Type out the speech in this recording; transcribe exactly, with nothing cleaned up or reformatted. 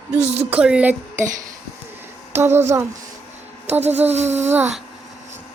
Buzlu Colette. Da da dam. Da da da da da.